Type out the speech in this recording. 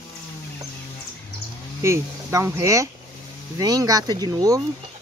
E dá um ré, vem, engata de novo.